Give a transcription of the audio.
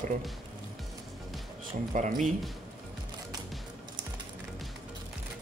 Son para mí.